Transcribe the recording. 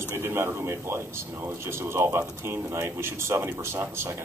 It didn't matter who made plays. You know, it was all about the team tonight. We shoot 70% in the second